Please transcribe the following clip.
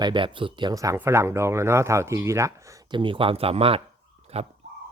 ไปแบบสุดเสียงสังฝรั่งดองแล้วเนาะเท่าที่วีระจะมีความสามารถครับ